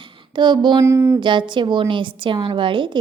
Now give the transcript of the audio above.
তো বোন যাচ্ছে, বোন এসছে আমার বাড়ি।